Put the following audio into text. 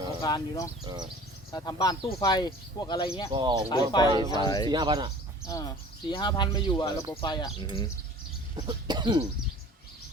เอาการอยู่เนาะ เออ ถ้าทำบ้านตู้ไฟพวกอะไรเงี้ย ก็ สายไฟ ประมาณ4-5 พันอ่ะ 4-5 พันไม่อยู่อ่ะระบบไฟอ่ะ อือฮึ